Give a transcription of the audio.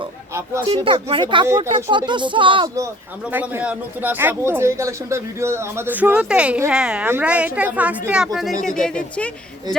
আপু আসে বলতেছে, চিন্তা মানে "ভাই, এই কালেকশনটা কাপড়টা কত কি নতুন সফট। আসলো?" আমরা বললাম হ্যাঁ, নতুন আসছে। আপু বলছে এই কালেকশনটা ভিডিও আমাদের শুরুতেই, হ্যাঁ, আমরা এটা ফার্স্টে আপনাদেরকে দিয়ে দিচ্ছি।